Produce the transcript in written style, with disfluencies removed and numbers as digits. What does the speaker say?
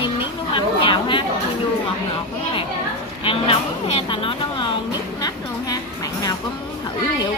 Thêm miếng nước mắm vào ha, chua chua ngọt ngọt các bạn. Ăn nóng ha, ta nói nó ngon nhức nách luôn ha. Bạn nào có muốn thử thì.